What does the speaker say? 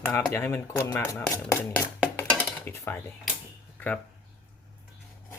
นะครับ อย่าให้มันข้นมากนะครับเดี๋ยวมันจะเหนียว ปิดไฟเลย ครับ